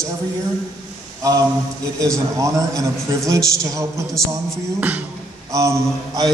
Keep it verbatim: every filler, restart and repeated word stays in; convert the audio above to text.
Every year. Um, it is an honor and a privilege to help put this on for you. Um, I.